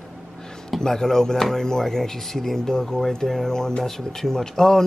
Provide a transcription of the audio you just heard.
I'm not going to open that one anymore. I can actually see the umbilical right there, and I don't want to mess with it too much. Oh,